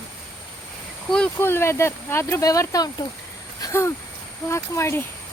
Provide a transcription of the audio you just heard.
Cool cool weather, ಆದರೂ ಬೆವರ್ತಾ ಉಂಟು walk ಮಾಡಿ.